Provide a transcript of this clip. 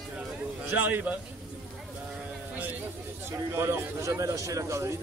J'arrive, hein. Bon alors, ne jamais lâcher l'adrénaline.